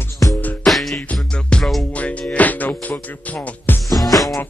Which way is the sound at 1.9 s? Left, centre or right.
Centre.